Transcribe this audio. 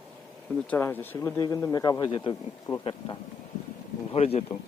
সুন্দর চারা হয়েছে, সেগুলো দিয়ে কিন্তু মেকআপ হয়ে যেত, পুরো ক্ষেতটা ভরে যেত।